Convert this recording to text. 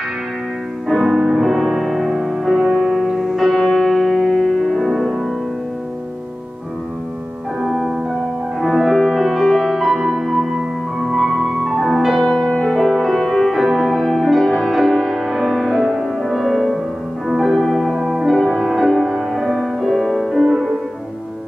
(no speech)